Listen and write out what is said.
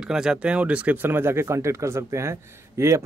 करना चाहते हैं वो डिस्क्रिप्शन में जाके कांटेक्ट कर सकते हैं। ये।